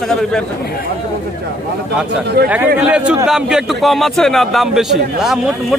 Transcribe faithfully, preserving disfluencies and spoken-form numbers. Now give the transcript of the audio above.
আচ্ছা, এখন কি লেচুর দাম কি একটু কম আছে না দাম বেশি?